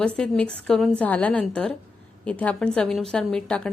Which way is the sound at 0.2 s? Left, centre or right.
Centre.